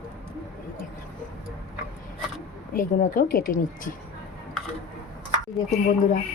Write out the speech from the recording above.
এইগুলোকেও কেটে নিচ্ছি। দেখুন বন্ধুরা।